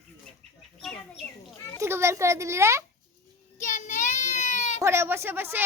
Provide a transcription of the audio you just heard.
থেকে বের করে দিলি রে। কেনে? ঘরে বসে বসে।